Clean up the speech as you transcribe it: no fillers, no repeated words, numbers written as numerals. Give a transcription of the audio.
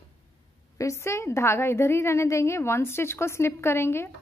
फिर से धागा इधर ही रहने देंगे, 1 स्टिच को स्लिप करेंगे।